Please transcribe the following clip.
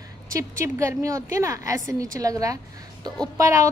Chip chip गर्मी होती है ना, ऐसे नीचे लग रहा है। तो ऊपर आओ।